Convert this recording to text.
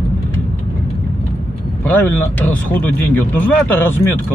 Правильно расходовать деньги. Вот нужна эта разметка.